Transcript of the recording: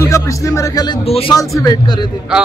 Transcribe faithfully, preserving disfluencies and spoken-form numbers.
का पिछले मेरे ख्याल है दो साल से वेट कर रहे थे।